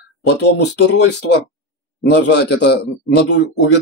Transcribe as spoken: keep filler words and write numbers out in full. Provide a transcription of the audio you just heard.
Потом устройство нажать, это над.